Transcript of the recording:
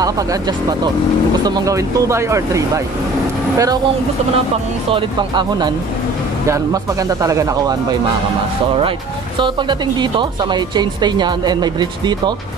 Makakapag-adjust pa to kung gusto mong gawin 2x or 3x. Pero kung gusto mo na pang solid pang ahonan, yan, mas maganda talaga naka 1x mga kamas. Alright. So pagdating dito sa may chainstay niya and may bridge dito.